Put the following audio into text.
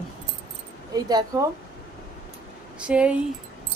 এই দেখো সেই।